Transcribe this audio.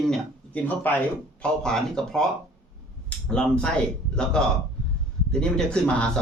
เนี่ยกินเข้าไปเผาผลาญที่กระเพาะ ลำไส้แล้วก็ ทีนี้มันจะขึ้นมาหา